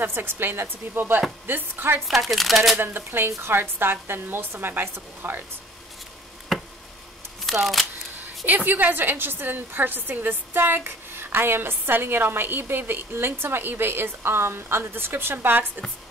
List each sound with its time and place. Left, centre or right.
0.0 s a woman's voice: right
2.0 s speech: centre
2.8 s a woman's voice: right
6.5 s a sound: centre
7.5 s speech: centre
8.5 s a woman's voice: right